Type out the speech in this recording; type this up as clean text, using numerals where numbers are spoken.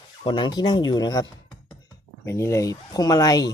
เบาะหนังที่นั่งอยู่นะครับ แบบนี้เลยพวงมาลัย